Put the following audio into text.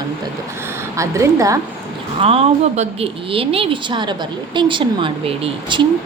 ಅಂಥದ್ದು. ಆದ್ದರಿಂದ ಯಾವ ಬಗ್ಗೆ ಏನೇ ವಿಚಾರ ಬರಲಿ, ಟೆನ್ಷನ್ ಮಾಡಬೇಡಿ, ಚಿಂತೆ.